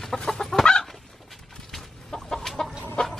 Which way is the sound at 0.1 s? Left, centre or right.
Centre.